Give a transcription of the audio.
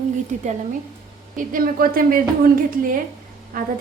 घेते त्याला मी. इथे मी कोथिंबीर धुवून घेतली आहे. आता.